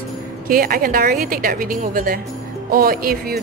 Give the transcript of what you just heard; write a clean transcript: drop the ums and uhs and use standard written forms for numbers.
Okay, I can directly take that reading over there. Or if you